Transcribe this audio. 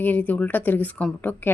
ಈ ರೀತಿ ಉಲ್ಟಾ ತಿರುಗಿಸ್ಕೊಂಡ್ಬಿಟ್ಟು.